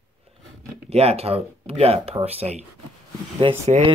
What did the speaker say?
Yeah, Percy. This is.